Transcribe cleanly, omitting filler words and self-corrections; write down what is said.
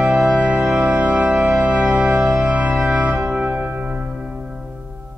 (no speech)